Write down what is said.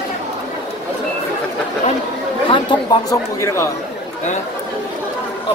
한통 방송국 이래가. 예?